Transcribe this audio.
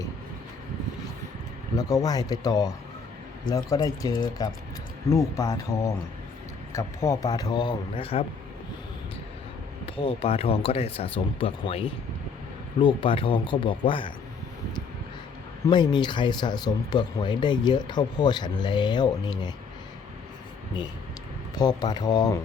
แล้วก็ว่ายไปต่อ แล้วก็ได้เจอกับลูกปลาทอง กับพ่อปลาทองนะครับ พ่อปลาทองก็ได้สะสมเปลือกหอย ลูกปลาทองก็บอกว่า ไม่มีใครสะสมเปลือกหอยได้เยอะเท่าพ่อฉันแล้วนี่ไง นี่ พ่อปลาทอง